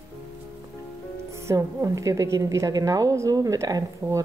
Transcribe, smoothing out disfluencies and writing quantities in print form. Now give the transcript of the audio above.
So, und wir beginnen wieder genauso mit einem